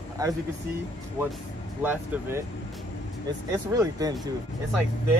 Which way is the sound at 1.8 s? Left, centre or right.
Centre.